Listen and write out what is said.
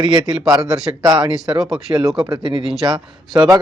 प्रक्रियेतील पारदर्शकता आणि सर्वपक्षीय लोकप्रतिनिधींच्या सहभाग.